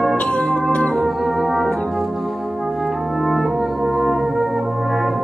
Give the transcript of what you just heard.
(no speech)